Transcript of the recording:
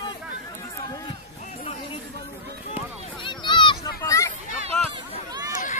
La passe.